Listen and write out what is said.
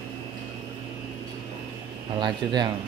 好啦，就这样。